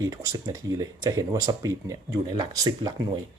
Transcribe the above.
ทุก 10 นาทีเลย จะเห็นว่า speed เนี่ยอยู่ในหลัก 10 หลักหน่วย